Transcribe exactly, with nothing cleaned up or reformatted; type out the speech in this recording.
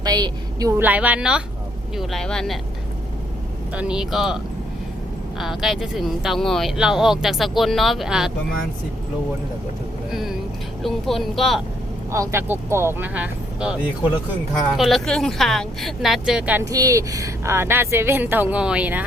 ไปอยู่หลายวันเนาะ ครับ อยู่หลายวันเนี่ย ตอนนี้ก็อ่าใกล้จะถึงเตางอย เราออกจากสกลเนาะอ่า ประมาณสิบโลนี่แหละก็ถึงแล้ว อืมลุงพลก็ออกจากกกอกนะคะ ก็ ดีคนละครึ่งทาง คนละครึ่งทางนัดเจอกันที่อ่าหน้าเซเว่นเตางอยนะคะ